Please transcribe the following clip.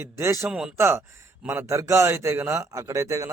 దేశం అంతా మన దర్గా అయితే గన అక్కడైతే గన.